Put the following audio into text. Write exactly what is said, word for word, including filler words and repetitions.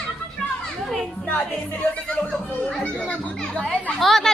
Na, di seryoso si Lolo ko. Oh,